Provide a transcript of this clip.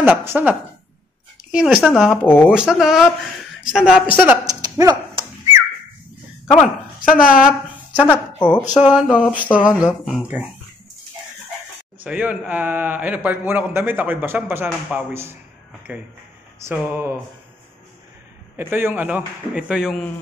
Up, stand up. Ino, stand up. Oh, stand up. Stand up, stand up. Nino. Come on, stand up. Stand up. Up, stand up, stand up. Okay. So yun, ayun, nagpalit muna akong damit. Ako'y basang-basa ng pawis. Okay. So, ito yung ano, ito yung